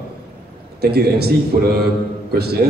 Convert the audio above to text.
Thank you, MC, for the question.